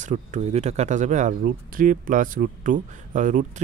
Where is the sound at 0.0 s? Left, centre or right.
Right.